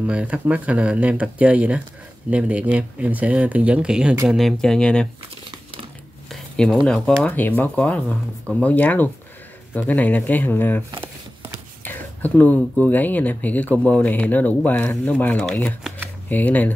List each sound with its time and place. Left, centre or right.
0.0 s speech: centre
4.4 s speech: centre
6.2 s a sound: centre
6.9 s speech: centre
7.3 s speech: left
11.8 s speech: left